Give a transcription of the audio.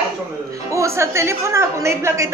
Oh, sa telepono ako na-vlog kay.